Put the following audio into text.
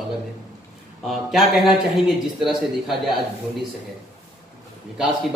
स्वागत है। क्या कहना चाहेंगे, जिस तरह से देखा जाए आज भिवंडी शहर विकास की?